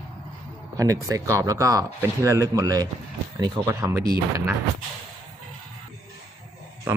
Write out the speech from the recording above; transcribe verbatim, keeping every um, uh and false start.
ผนึกใส่กรอบแล้วก็เป็นที่ระลึกหมดเลย อันนี้เขาก็ทำไว้ดีเหมือนกันนะ